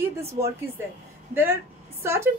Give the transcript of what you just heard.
This work is there. There are certain